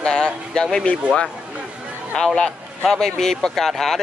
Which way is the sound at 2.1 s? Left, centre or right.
Centre.